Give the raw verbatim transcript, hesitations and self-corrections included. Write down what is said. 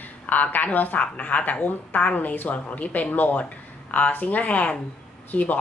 การโทรศัพท์นะคะ แต่อุ้มตั้งในส่วนของที่เป็นโหมด single hand คีย์บอร์ด